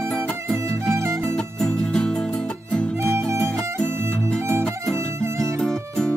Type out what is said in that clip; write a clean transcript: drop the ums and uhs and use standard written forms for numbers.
(no speech)